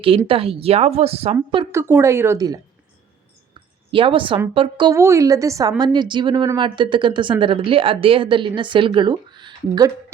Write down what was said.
ಇಂತಹ ಯಾವ ಸಂಪರ್ಕ ಕೂಡ ಇರೋದಿಲ್ಲ. ಯಾವ ಸಂಪರ್ಕವೂ ಇಲ್ಲದೆ ಸಾಮಾನ್ಯ ಜೀವನವನ್ನು ಮಾಡ್ತಿರ್ತಕ್ಕಂಥ ಸಂದರ್ಭದಲ್ಲಿ ಆ ದೇಹದಲ್ಲಿನ ಸೆಲ್ಗಳು ಗಟ್ಟಿ.